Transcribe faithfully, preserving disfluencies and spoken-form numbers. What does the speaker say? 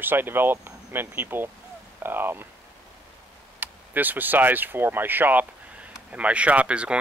Site development people. Um, this was sized for my shop, and my shop is going